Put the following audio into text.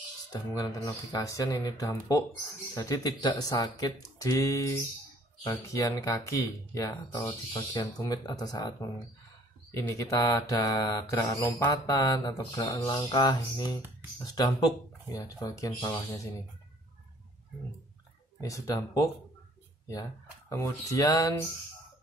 Sudah menggunakan Tenofication, ini udah empuk, jadi tidak sakit di bagian kaki ya, atau di bagian tumit, atau saat ini kita ada gerakan lompatan atau gerakan langkah, ini sudah empuk ya di bagian bawahnya sini. Ini sudah empuk ya. Kemudian